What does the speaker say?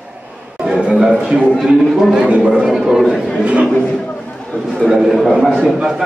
El archivo clínico, donde guardamos todos los expedientes, del área de farmacia.